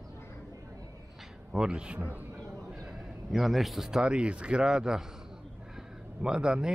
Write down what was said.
Odlično. Ima nešto starijih zgrada, mada ne.